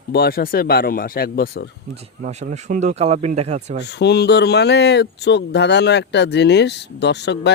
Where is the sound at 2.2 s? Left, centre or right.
Right.